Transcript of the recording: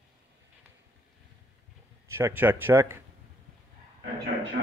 Check, check, check. Check, check, check.